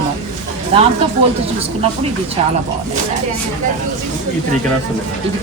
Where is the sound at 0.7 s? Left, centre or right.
Centre.